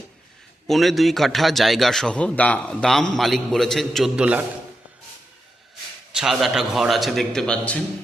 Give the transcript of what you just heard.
1.75 কাঠা জায়গা সহ। দাম মালিক বলেছেন 14 লাখ। ছাদ একটা ঘর আছে দেখতে পাচ্ছেন।